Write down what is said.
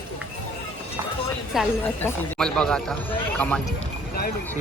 चाललो आता. मला बघा आता कमान.